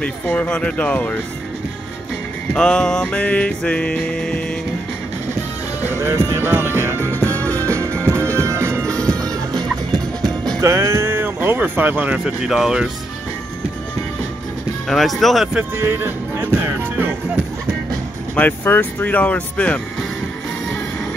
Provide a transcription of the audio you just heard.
Me $400. Amazing. And there's the amount again. Damn, over $550. And I still had 58 in there too. My first $3 spin.